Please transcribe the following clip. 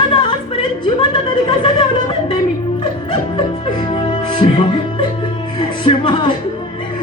आजपर्यंत जिवंत तरी कसं ठेवलं म्हणते मी. सीमा, सीमा.